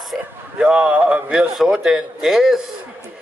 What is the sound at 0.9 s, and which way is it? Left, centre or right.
Speech, right.